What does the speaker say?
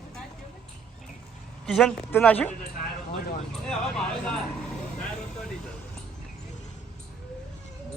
કિશન, તે નાખ્યું?